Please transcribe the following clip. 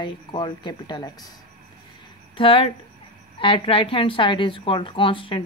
Called capital X. Third, at right hand side is called constant.